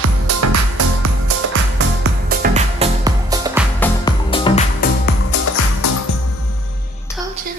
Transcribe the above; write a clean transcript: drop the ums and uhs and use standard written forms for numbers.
Told you.